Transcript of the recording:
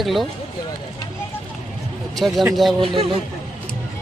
लो, अच्छा जम जाए वो ले लो।